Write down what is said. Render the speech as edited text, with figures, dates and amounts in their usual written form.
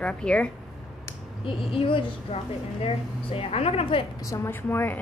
Up here. You really just drop it in there. So yeah, I'm not gonna put so much more.